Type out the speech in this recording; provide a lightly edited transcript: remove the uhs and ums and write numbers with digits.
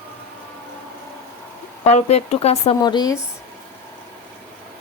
অল্প একটু কাঁচামরিচ।